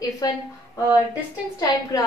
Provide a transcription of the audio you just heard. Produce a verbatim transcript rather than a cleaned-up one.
If an uh, distance time graph.